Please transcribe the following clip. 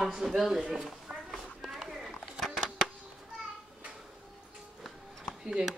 Responsibility. PJ.